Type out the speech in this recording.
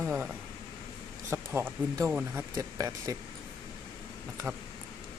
Support Windows นะครับ 780 นะครับ